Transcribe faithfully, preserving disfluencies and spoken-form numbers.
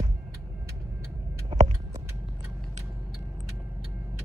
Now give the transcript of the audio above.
(no speech)